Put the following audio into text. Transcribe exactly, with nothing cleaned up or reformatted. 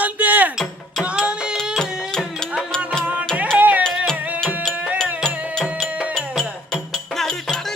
வந்தேன் நானே. நானே. நடுக்கடல்.